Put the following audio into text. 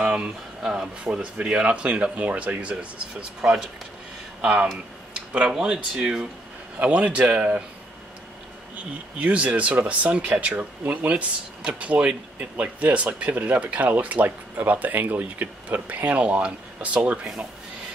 Before this video, and I'll clean it up more as I use it as this project. But I wanted to use it as sort of a suncatcher. When it's deployed like this, like pivoted up, it kind of looked like about the angle you could put a panel on, a solar panel.